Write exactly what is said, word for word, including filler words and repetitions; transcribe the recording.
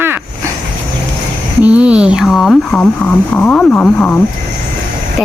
าก นี่หอมหอมหอมหอมหอมหอม